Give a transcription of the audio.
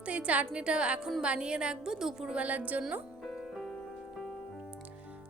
তো এই চাটনিটা এখন বানিয়ে রাখবো দুপুরবেলার জন্য।